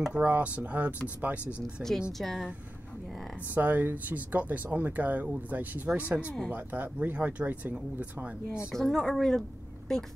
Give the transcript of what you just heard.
Grass and herbs and spices and things. Ginger, yeah. So she's got this on the go all the day. She's very sensible like that, rehydrating all the time. Yeah, because I'm not a real big